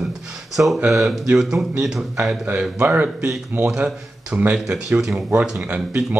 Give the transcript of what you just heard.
So you don't need to add a very big motor to make the tilting working, and big